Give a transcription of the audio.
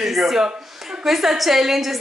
Questa challenge.